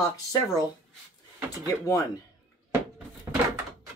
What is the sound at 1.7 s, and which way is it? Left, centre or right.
Speech, centre.